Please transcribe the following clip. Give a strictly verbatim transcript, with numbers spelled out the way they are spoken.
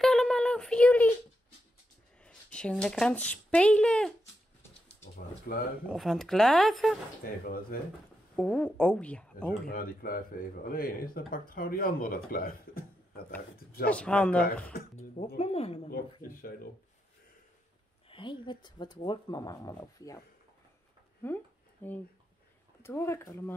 Allemaal over jullie? Zijn jullie lekker aan het spelen? Of aan het kluiven. Of aan het kluiven? Eén van de twee. Oeh, oh ja, oh ja. En zodra die kluif even alleen is, dan pakt gauw die ander dat kluif. Dat, dat is handig. Hoort mama allemaal? Blokjes zijn op. Hé, wat, wat hoort mama allemaal over jou? Hm? Hey, wat hoor ik allemaal?